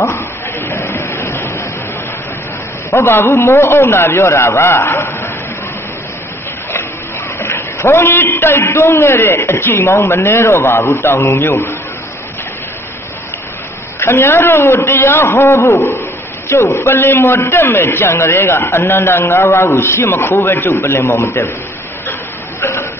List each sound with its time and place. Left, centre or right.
0.7 s a sound: left
2.9 s a man's voice: left
3.3 s a man's voice: left
3.5 s a man's voice: left
7.3 s a sound: left
7.8 s a man's voice: left
13.9 s a man's voice: left